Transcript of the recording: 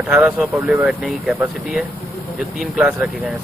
1800 public बैठने की capacity है, जो 3 क्लास रखे गए हैं।